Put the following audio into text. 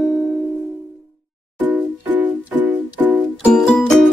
(no speech)